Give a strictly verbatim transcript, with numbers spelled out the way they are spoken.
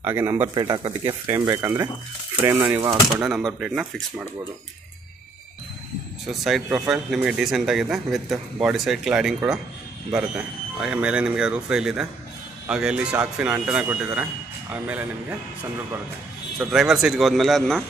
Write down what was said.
ಹಾಗೆ number plate ಹಾಕೋದಕ್ಕೆ frame ಬೇಕಂದರೆ ಫ್ರೇಮ್ನ ನೀವು ಹಾಕ್ಕೊಂಡು ನಂಬರ್ ಪ್ಲೇಟ್ನ ಫಿಕ್ಸ್ ಮಾಡ್ಬೋದು. So side profile ನಿಮಗೆ ಡೀಸೆಂಟಾಗಿದೆ, with body side cladding ಕೂಡ ಬರುತ್ತೆ. ಹಾಗೆ ಮೇಲೆ ನಿಮಗೆ ರೂಫ್ ರೈಲ್ ಇದೆ. ಹಾಗೆ ಇಲ್ಲಿ ಶಾರ್ಕ್ ಫಿನ್ ಆಂಟೆನ ಕೊಟ್ಟಿದ್ದಾರೆ. ಆಮೇಲೆ ನಿಮಗೆ ಸನ್ರೂಫ್ ಬರುತ್ತೆ. ಸೊ ಡ್ರೈವರ್ ಸೀಟ್ಗೆ ಹೋದ್ಮೇಲೆ ಅದನ್ನ.